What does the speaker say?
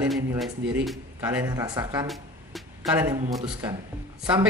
Kalian yang nilai sendiri, kalian yang rasakan, kalian yang memutuskan. Sampai